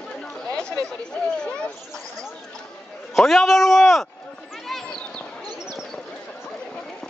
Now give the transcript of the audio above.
Regarde loin.